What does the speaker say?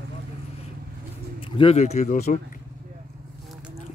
ये देखिए दोस्तों।